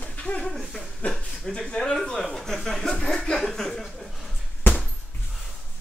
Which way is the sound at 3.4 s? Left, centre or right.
Centre.